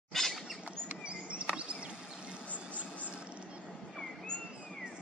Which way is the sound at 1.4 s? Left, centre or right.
Right.